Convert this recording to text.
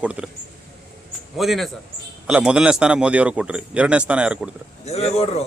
ಕೊಡ್ತೀರಿ? ಮೋದಿನೇ ಸರ್. ಅಲ್ಲ, ಮೊದಲನೇ ಸ್ಥಾನ ಮೋದಿ ಅವರು ಕೊಟ್ರಿ, ಎರಡನೇ ಸ್ಥಾನ ಯಾರು ಕೊಡ್ತೀರಿ? ದೇವೇಗೌಡರು.